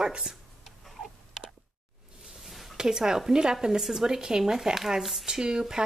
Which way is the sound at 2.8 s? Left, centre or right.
Centre.